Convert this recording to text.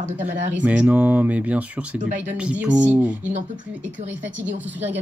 De Kamala Harris. Mais non, mais bien sûr, c'est du Joe Biden le dit aussi, il n'en peut plus, écœuré, fatigué. On se souvient également.